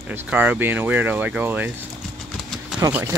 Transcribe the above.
There's Caro being a weirdo like always. Oh my god.